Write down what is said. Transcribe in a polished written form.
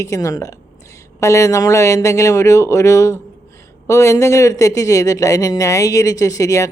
ക്കുന്നുണ്ട്. പലരും നമ്മൾ എന്തെങ്കിലും ഒരു ഒരു എന്തെങ്കിലും ഒരു തെറ്റ് ചെയ്തിട്ട് അതിനെ ന്യായീകരിച്ച് ശരിയാക്കാൻ.